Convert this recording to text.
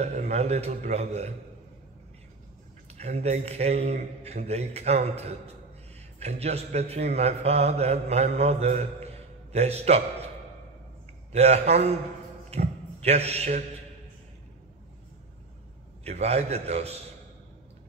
And my little brother. And they came and they counted. And just between my father and my mother, they stopped. Their hand gestured divided us.